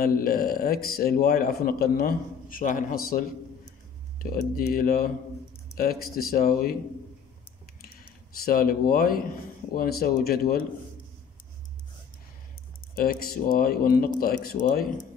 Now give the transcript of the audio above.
ال x ال y العفو نقلناه، إيش راح نحصل؟ تؤدي إلى x تساوي سالب y، ونسوي جدول x y والنقطة x y.